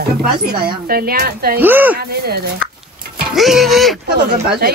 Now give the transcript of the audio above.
跟半岁了呀。这俩对。他都跟半岁。